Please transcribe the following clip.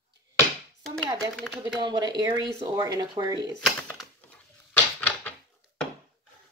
Some of y'all definitely could be dealing with an Aries or an Aquarius.